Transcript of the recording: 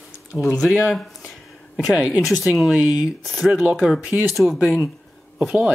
A little video. Okay, interestingly, Threadlocker appears to have been applied.